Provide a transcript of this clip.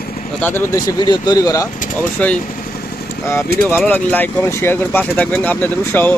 তো তাদের উদ্দেশ্যে ভিডিও তৈরি করা। অবশ্যই ভিডিও ভালো লাগলে like, comment, share করে পাশে থাকবেন। আপনাদের উৎসাহ।